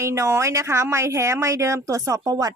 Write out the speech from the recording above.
น้อยนะคะ ไมล์แท้ไมล์เดิมตรวจสอบประวัติ